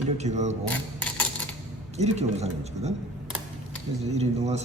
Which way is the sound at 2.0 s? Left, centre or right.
Right.